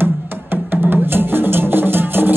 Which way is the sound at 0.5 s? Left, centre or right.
Right.